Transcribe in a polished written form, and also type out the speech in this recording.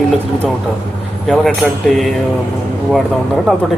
తిరుగుతూ ఉంటారు. ఎవరు ఎట్లాంటి వాడుతూ ఉంటారో వాళ్ళతో.